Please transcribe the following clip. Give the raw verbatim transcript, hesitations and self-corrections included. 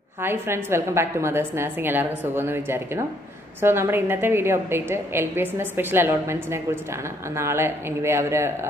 Hi friends, welcome back to Mothers Nursing. എല്ലാവർക്കും സുഖമെന്ന് വിചാരിക്കുന്നു. So നമ്മുടെ ഇന്നത്തെ video update L B എസിന്റെ സ്പെഷ്യൽ അലോട്ട്മെൻറ്റ്സിനെ കുറിച്ചിട്ടാണ്. നാളെ എനിവേ അവർ.